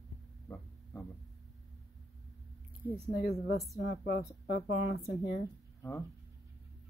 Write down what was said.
These niggas busting up on us in here. Huh?